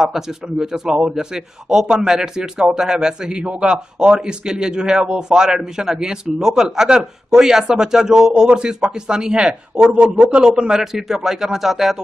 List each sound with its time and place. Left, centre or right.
0.0 s a man's voice: centre